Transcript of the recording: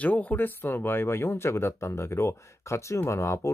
ジョー・フォレストの場合は4着だったんだけど、勝ち馬のアポ